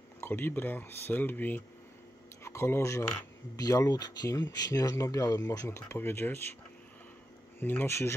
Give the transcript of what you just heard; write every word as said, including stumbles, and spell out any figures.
Kolibra, Sylwii w kolorze bialutkim, śnieżno-białym można to powiedzieć. Nie nosi.